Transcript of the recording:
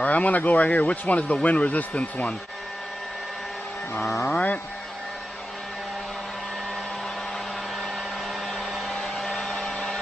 All right, I'm gonna go right here. Which one is the wind resistance one? All right.